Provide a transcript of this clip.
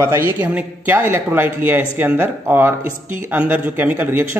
बताइए कि हमने क्या इलेक्ट्रोलाइट लिया है इसके अंदर और इसकी अंदर जो केमिकल रिएक्शन।